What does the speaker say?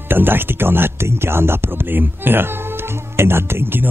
Dan dacht ik aan dat denken aan dat probleem. Ja. En dat denken.